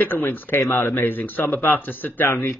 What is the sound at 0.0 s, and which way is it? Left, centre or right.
A man's voice, left.